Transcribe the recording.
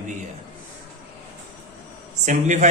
भी है। सिंप्लीफाई।